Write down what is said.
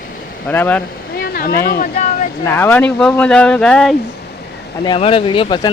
બરાબર. અને નાહવાની બહુ મજા આવે ગાઈઝ. અને અમારો વિડીયો પસંદ.